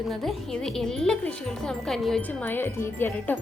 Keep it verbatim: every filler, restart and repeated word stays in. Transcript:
ഇത് എല്ലാ കൃഷികൾക്കും നമുക്ക് അനുയോജ്യമായ രീതിയാണ് കേട്ടോ.